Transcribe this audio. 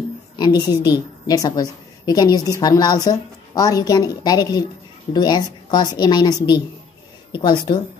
and this is D. Let's suppose you can use this formula also, or you can directly do as cos A minus B equals to.